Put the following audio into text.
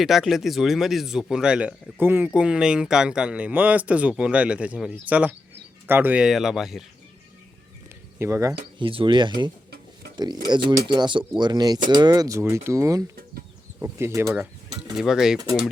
टाकलं ती झोळीमध्येच झोपून राहिलं. कुंग कुंग नाही, कांग कांग नाही, मस्त झोपून राहिलं त्याच्यामध्ये. चला काढूया याला बाहेर. हे बघा, ही झोळी आहे. तर या झोळीतून असं वर न्यायचं झोळीतून. ओके, हे बघा, हे बघा, हे कोंबडी.